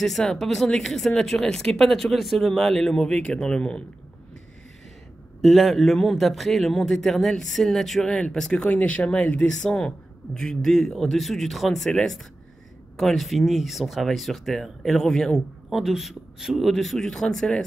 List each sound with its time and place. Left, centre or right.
0.0 s speech: centre
5.4 s speech: centre
8.5 s speech: left; by 15.8 s centre
15.8 s speech: centre